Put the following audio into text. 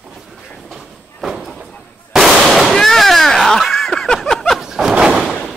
Yeah!